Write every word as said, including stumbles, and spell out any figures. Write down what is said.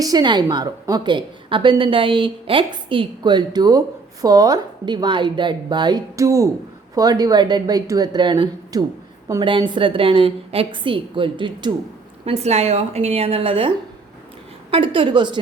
ഡിവിഷനായി മാറും. ഓക്കെ, അപ്പോൾ എന്തുണ്ടായി? X equal to four divided by two. Four divided by two എത്രയാണ്? ടു. അപ്പം നമ്മുടെ ആൻസർ എത്രയാണ്? X equal to to. മനസ്സിലായോ എങ്ങനെയാണെന്നുള്ളത്? അടുത്തൊരു ക്വസ്റ്റ്യൻ.